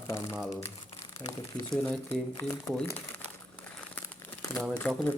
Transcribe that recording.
মাল। তো কিছুই নাই, ক্রিম টিম কই না, আমি চকলেট।